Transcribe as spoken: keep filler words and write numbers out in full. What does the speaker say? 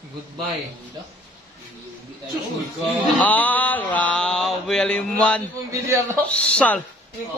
Goodbye. Ah, grabe aliman. Sal.